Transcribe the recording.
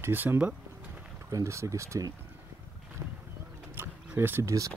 December 2016. First disc.